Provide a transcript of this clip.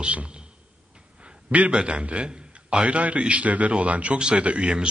Olsun. Bir bedende ayrı ayrı işlevleri olan çok sayıda üyemiz.